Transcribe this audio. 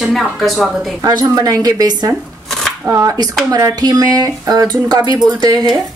में आपका स्वागत है। आज हम बनाएंगे बेसन। इसको मराठी में झुनका भी बोलते हैं।